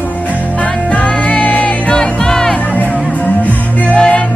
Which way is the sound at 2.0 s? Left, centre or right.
Centre.